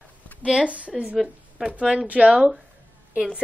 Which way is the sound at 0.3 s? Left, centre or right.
Left.